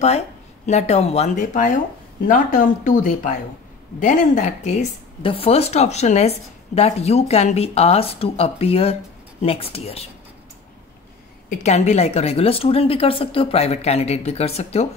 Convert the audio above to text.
पाए, ना टर्म 1 दे पाए हो, ना टर्म 2 दे पाए हो, then in that case the first option is that you can be asked to appear next year. It can be like a regular student भी कर सकते हो, प्राइवेट कैंडिडेट भी कर सकते हो।